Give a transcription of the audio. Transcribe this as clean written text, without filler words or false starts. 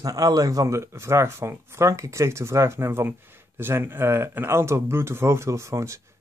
Naar aanleiding van de vraag van Frank, ik kreeg de vraag van hem van, er zijn een aantal Bluetooth hoofdtelefoons.